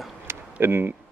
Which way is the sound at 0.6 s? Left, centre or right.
Right.